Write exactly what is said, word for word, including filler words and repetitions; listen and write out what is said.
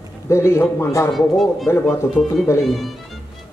Bele iha mandar bobo, bele buat tutu ni bele iha.